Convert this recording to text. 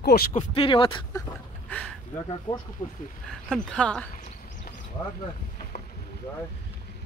Кошку вперед. Тебя как кошку пустить? Да. Ладно, езжай.